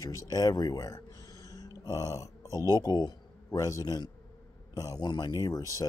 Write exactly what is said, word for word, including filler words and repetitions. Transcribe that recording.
Everywhere. Uh, a local resident, uh, one of my neighbors, said